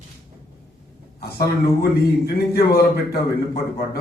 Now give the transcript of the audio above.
అసలు నువ్వు నీ ఇంటి నుంచే మొదలుపెట్టావు వెన్నుపోటు పడ్డం.